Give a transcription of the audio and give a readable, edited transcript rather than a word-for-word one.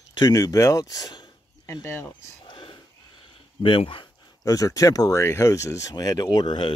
Two new belts. And belts. Those are temporary hoses. We had to order hoses.